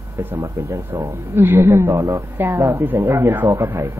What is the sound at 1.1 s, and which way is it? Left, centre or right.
A woman's voice, right.